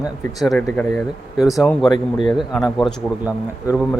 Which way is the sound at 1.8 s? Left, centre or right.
Centre.